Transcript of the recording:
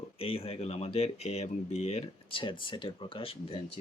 এই হয়ে গেল আমাদের এ এবং বি এর ছেদ সেটের প্রকাশ ওয়েন.